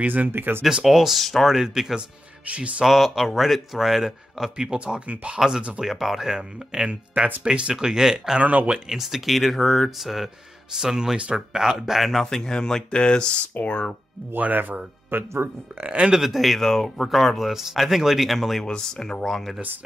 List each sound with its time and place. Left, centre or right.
0.0 s speech: right
0.8 s speech: centre
1.5 s speech: centre
2.4 s speech: right
2.8 s speech: centre
4.7 s speech: right
5.3 s speech: centre
12.3 s speech: centre
14.5 s speech: right
15.0 s speech: right
15.8 s speech: right
16.2 s speech: centre
17.4 s speech: centre
18.6 s speech: centre